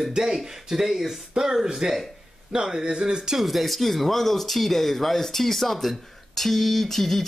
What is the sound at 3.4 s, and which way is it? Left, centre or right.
Speech, centre.